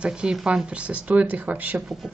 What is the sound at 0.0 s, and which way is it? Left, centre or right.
Speech, centre.